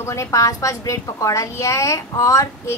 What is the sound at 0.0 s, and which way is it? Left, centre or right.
A woman's voice, left.